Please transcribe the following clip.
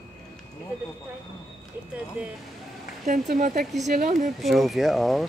Ten, co ma taki zielony pół. Żółwie, o.